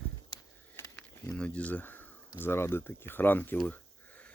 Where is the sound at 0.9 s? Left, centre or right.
Centre.